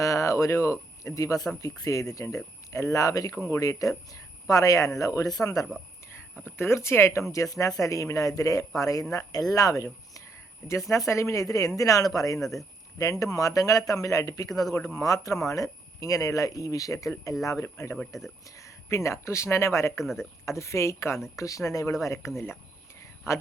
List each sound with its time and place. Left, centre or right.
0.0 s speech: left
6.4 s speech: left
23.0 s a sound: left